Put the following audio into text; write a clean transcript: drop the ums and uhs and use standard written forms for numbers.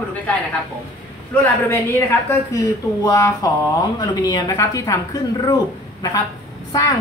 มาดูใกล้ๆนะครับผมลวดลายบริเวณนี้นะครับก็คือตัวของอลูมิเนียมนะครับที่ทำขึ้นรูปนะครับสร้าง